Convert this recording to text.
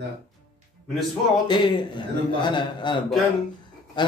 من أسبوع والله. إيه يعني أنا كان.